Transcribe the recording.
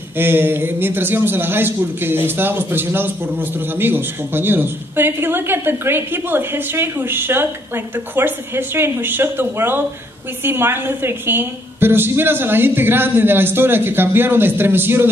Mientras íbamos a la high school, que estábamos presionados por nuestros amigos, compañeros. But if you look at the great people of history who shook like the course of history and who shook the world, we see Martin Luther King. Pero si miras a la gente grande de la historia que cambiaron, estremecieron.